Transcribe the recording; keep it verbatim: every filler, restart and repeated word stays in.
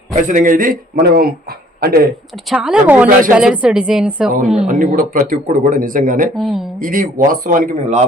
ఖచ్చితంగా ఇది మనం అంటే చాలా బాగున్నాయి కలర్స్, డిజైన్స్. అవును మేడం. అన్ని కూడా ప్రతి ఒక్కడు కూడా నిజంగానే ఇది వాస్తవానికి మేము లాభం.